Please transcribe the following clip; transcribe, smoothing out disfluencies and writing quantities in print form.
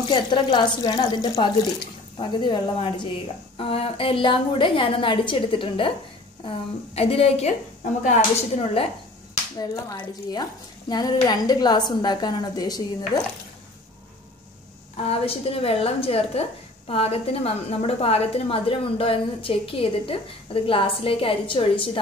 നമുക്ക് എത്ര ഗ്ലാസ് വേണം അതിന്റെ പകുതി വെള്ളം ആഡ് ചെയ്യുക. എല്ലാം കൂടെ ഞാനൊന്ന് അടിച്ചെടുത്തിട്ടുണ്ട്. ഇതിലേക്ക് നമുക്ക് ആവശ്യത്തിനുള്ള വെള്ളം ആഡ് ചെയ്യാം. ഞാനൊരു 2 ഗ്ലാസ് ഉണ്ടാക്കാനാണ് ഉദ്ദേശിക്കുന്നത്. ആവശ്യത്തിന് വെള്ളം ചേർത്ത് നമ്മുടെ പാകത്തിന് മധുരമുണ്ടോ എന്ന് ചെക്ക് ചെയ്തിട്ട് അത് ഗ്ലാസ്സിലേക്ക് അരിച്ചൊഴിച്ച്.